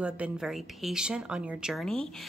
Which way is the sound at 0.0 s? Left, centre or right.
Centre.